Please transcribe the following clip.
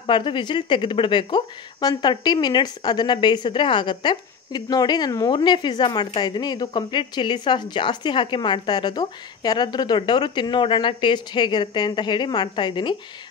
ಹಾಕಬಾರ್ದು, ವಿಸಿಲ್ ತೆಗೆದುಬಿಡಬೇಕು. ಒಂದು 30 ಮಿನಿಟ್ಸ್ ಅದನ್ನು ಬೇಯಿಸಿದ್ರೆ ಆಗುತ್ತೆ. ಇದು ನೋಡಿ, ನಾನು ಮೂರನೇ ಪಿಜ್ಜಾ ಮಾಡ್ತಾಯಿದ್ದೀನಿ. ಇದು complete chilli sauce ಜಾಸ್ತಿ ಹಾಕಿ ಮಾಡ್ತಾ ಇರೋದು. ಯಾರಾದರೂ ದೊಡ್ಡವರು ತಿನ್ನೋಡೋಣ ಟೇಸ್ಟ್ ಹೇಗಿರುತ್ತೆ ಅಂತ ಹೇಳಿ ಮಾಡ್ತಾಯಿದ್ದೀನಿ.